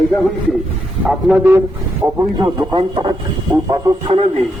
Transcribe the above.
জায়গা হইতে আপনাদের অবৈধ দোকানপাট ও বাসস্থানাদি।